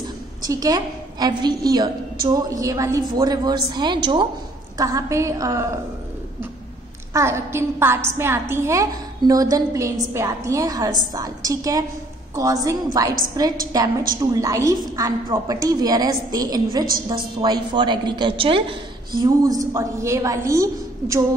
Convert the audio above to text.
ठीक है, every year. जो ये वाली वो रिवर्स हैं जो कहाँ पे किन पार्ट्स में आती हैं, नॉर्दर्न प्लेन्स पे आती हैं हर साल, ठीक है। Causing widespread damage to life and property whereas they enrich the soil for agricultural use। और ये वाली जो